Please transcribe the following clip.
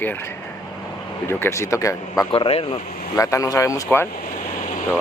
El Jokercito que va a correr, no, plata no sabemos cuál, pero